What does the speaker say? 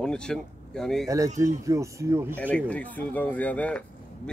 Onun için yani Elektrik yok, su yok, hiçbir şey yok. Elektrik sudan ziyade.